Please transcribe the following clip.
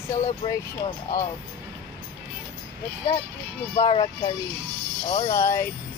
Celebration of, what's that? Eid Mubarak Kareem. All right.